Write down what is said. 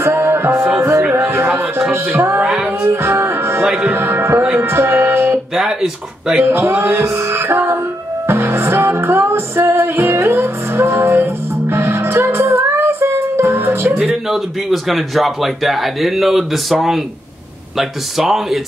So freaky how it comes and grabs. Like that is like all of this. Come, step closer, hear its voice. Turn to lies and don't you. I didn't know the beat was gonna drop like that. I didn't know the song, like the song.